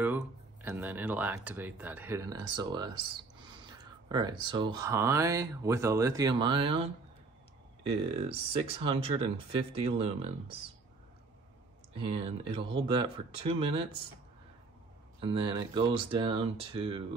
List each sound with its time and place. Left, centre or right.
0.0 s speech: centre
11.9 s speech: centre
15.1 s speech: centre